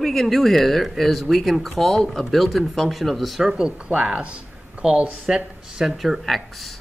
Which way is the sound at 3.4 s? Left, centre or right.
Centre.